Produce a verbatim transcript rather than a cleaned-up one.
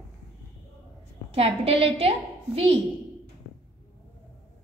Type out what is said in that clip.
Capital letter V.